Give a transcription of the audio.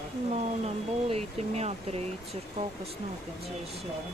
Melnam bullītim jātrīc, ir kaut kas noticies. Ir.